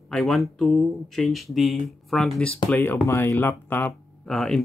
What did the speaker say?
I want to change the front display of my laptop.